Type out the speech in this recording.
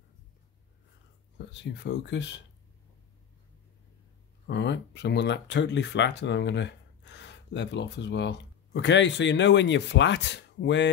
That's in focus. All right, so I'm going to lap totally flat, and I'm going to level off as well. Okay, so you know when you're flat, when